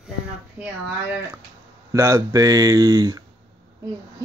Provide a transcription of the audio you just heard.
Then up here, I don't. That'd be.